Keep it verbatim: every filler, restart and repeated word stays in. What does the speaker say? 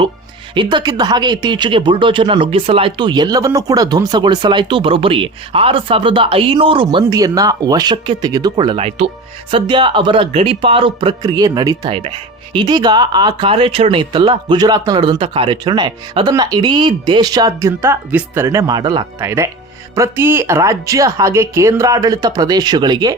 ಇದ್ದಕ್ಕಿದ್ದ ಹಾಗೆ ಇತ್ತೀಚೆಗೆ ಬುಲ್ಡೋಜರ್ನ ನುಗ್ಗಿಸಲಾಯಿತು, ಎಲ್ಲವನ್ನೂ ಕೂಡ ಧ್ವಂಸಗೊಳಿಸಲಾಯಿತು. ಬರೋಬ್ಬರಿ ಆರು ಸಾವಿರದ ಐನೂರು ಮಂದಿಯನ್ನ ವಶಕ್ಕೆ ತೆಗೆದುಕೊಳ್ಳಲಾಯಿತು. ಸದ್ಯ ಅವರ ಗಡಿಪಾರು ಪ್ರಕ್ರಿಯೆ ನಡೀತಾ ಇದೆ. ಇದೀಗ ಆ ಕಾರ್ಯಾಚರಣೆ ಇತ್ತಲ್ಲ, ಗುಜರಾತ್ನಲ್ಲಿ ನಡೆದಂತ ಕಾರ್ಯಾಚರಣೆ, ಅದನ್ನ ಇಡೀ ದೇಶಾದ್ಯಂತ ವಿಸ್ತರಣೆ ಮಾಡಲಾಗ್ತಾ ಇದೆ. ಪ್ರತಿ ರಾಜ್ಯ ಹಾಗೆ ಕೇಂದ್ರಾಡಳಿತ ಪ್ರದೇಶಗಳಿಗೆ.